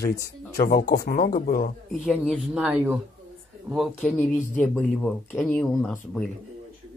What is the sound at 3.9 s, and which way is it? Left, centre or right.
Speech, centre.